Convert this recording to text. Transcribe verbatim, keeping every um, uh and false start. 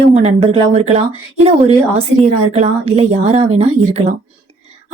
உங்க நண்பர்களாகவும் இருக்கலாம், இல்ல ஒரு ஆசிரியரா இருக்கலாம், இல்ல யாரா வேணா இருக்கலாம்.